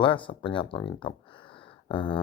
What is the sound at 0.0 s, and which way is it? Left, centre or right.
Speech, left.